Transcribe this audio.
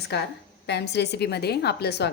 नमस्कार, पॅम्स रेसिपीमध्ये आपलं स्वागत.